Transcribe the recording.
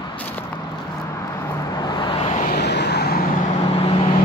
(no speech)